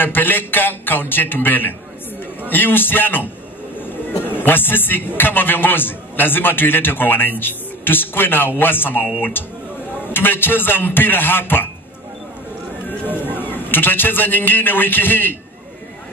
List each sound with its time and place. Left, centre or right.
0.0 s a man's voice: left
13.2 s a man's voice: left